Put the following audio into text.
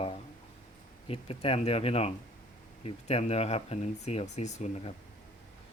ผิดไปแต้มเดียวพี่น้อง ผิดไปแต้มเดียวครับ14 ออก 40นะครับ